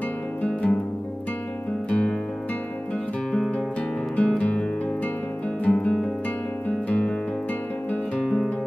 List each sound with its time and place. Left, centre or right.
0.4 s music: left
1.9 s music: centre
3.3 s music: centre
5.7 s music: centre
6.9 s guitar: left
8.2 s music: centre